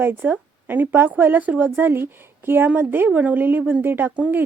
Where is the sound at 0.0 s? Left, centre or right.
Right.